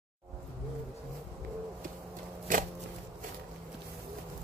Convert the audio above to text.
(no speech)